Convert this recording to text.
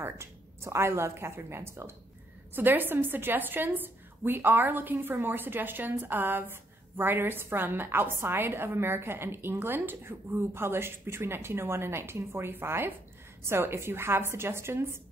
Art. So I love Katherine Mansfield. So there's some suggestions. We are looking for more suggestions of writers from outside of America and England who published between 1901 and 1945. So if you have suggestions,